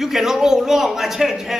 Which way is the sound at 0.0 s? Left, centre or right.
Centre.